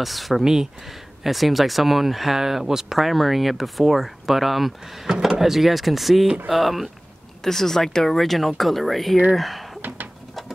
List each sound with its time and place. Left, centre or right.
0.0 s speech: centre
6.2 s speech: centre
6.5 s speech: centre
9.8 s a sound: right